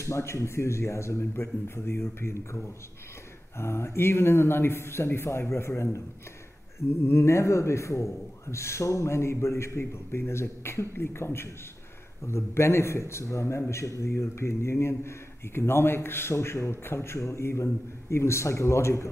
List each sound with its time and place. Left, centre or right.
0.0 s a man's voice: left
6.9 s a man's voice: left